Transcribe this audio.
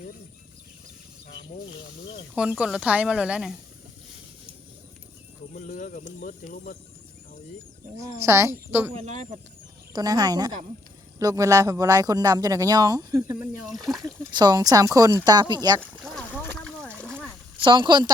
5 โมงเหลือเมื่อ คนกดรถไถมาเลยแล้วเนี่ย ผมมันเรือกับมันมืดจึงลงมาเอาอีก ใส่ตัว เวลาผัด ตัวในไห้นะ ดำ ลูกเวลาผัดบัวลายคนดำจนไหนก็ยอง มันยอง สองสามคนตาเปียก ว่าของ300ว่า สองคนตา